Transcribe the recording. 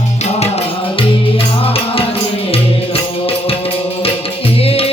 આવ્યા રે. એ.